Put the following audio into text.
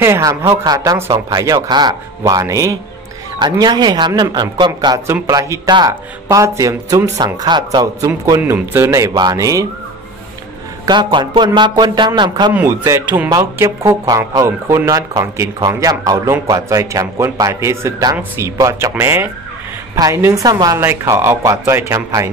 ႁႄႉႁၢမ်ႈႁဝ်းၶႃႈတင်းသွင်ၽၢႆႇယဝ်ႉၶႃႈ ဝႃႈၼႆ။ ဢၼ်ၺႃးႁႄႉႁၢမ်ႈၼၼ်ႉ ဢမ်ႇၵွမ်ႉၵႃႈၸုမ်းပရႁိတ ပႃးၸဵမ်ၸုမ်းသင်ႇၶၸဝ်ႈ ၸုမ်းၵူၼ်းၼုမ်ႇၸိူဝ်းၼႆႉ ဝႃႈၼႆ။ ၵႃႈၵွၼ်ႇပူၼ်ႉမႃး ၵူၼ်းတၢင်းၼမ်ႉၶမ်း မူႇၸေႊ ထုင်ႉမၢဝ်း ၵဵပ်းၶူဝ်းၶွင် ၽႃႈႁူမ်ႇၶူဝ်းၼွၼ်း ၶွင်ၵိၼ်ၶွင်ယမ်ႉ ဢဝ်လူင်းၵႂႃႇၸွႆႈထႅမ်ၵူၼ်းပၢႆႈၽေးသိုၵ်း တၢင်းသီႇပေႃႉ ၵျွၵ်ႉမႄး။ ၽၢႆႇၼိုင်ႈသမ်ႉဝႃႈ လႆႈၶၢဝ်ႇဢဝ်ၵႂႃႇၸွႆႈထႅမ်ၽၢႆႇ